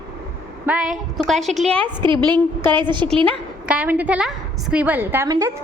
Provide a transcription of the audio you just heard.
Bye. तू काय शिकली आहे? स्क्रिबलिंग करायचं शिकली ना? काय म्हणते त्याला? स्क्रिबल. काय म्हणतात?